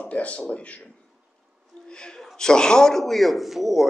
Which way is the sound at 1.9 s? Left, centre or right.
Centre.